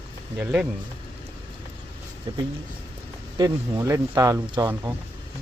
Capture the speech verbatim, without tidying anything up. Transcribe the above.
อย่าเล่น อย่าไป เล่นหูเล่นตาลุงจรเขา